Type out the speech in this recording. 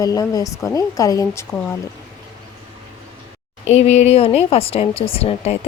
బెల్లం వేసుకొని కరిగించుకోవాలి. ఈ వీడియోని ఫస్ట్ టైం చూసినట్టయితే.